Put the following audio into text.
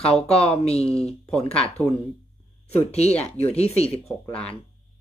เขาก็มีผลขาดทุน สุทธิอยู่ที่ 46 ล้าน